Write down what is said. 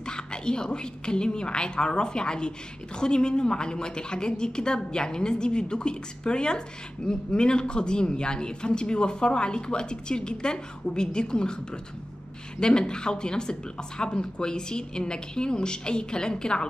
تحققيها، روحي اتكلمي معاه، اتعرفي عليه، خدي منه معلومات. الحاجات دي كده يعني الناس دي بيدوكي experience من القديم يعني، فانت بيوفروا عليك وقت كتير جدا وبيديكوا من خبرتهم. دايما تحاوطي نفسك بالاصحاب الكويسين الناجحين، ومش اي كلام كده على.